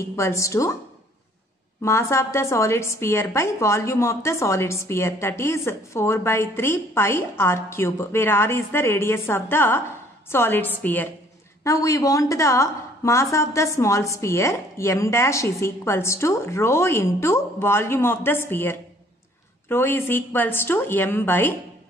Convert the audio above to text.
Equals to mass of the solid sphere by volume of the solid sphere, that is 4 by 3 pi r cube, where r is the radius of the solid sphere. Now we want the mass of the small sphere. M dash is equals to rho into volume of the sphere. Rho is equals to M by